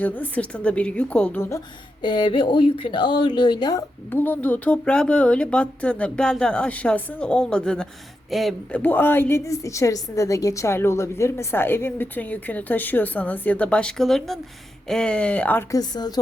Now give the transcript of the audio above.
Sırtında bir yük olduğunu ve o yükün ağırlığıyla bulunduğu toprağa böyle battığını, belden aşağısının olmadığını. Bu aileniz içerisinde de geçerli olabilir. Mesela evin bütün yükünü taşıyorsanız ya da başkalarının arkasını